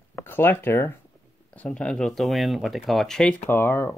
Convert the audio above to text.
Collector, sometimes they'll throw in what they call a chase car.